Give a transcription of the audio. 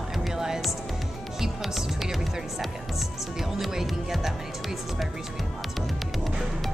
I realized he posts a tweet every 30 seconds. So the only way he can get that many tweets is by retweeting lots of other people.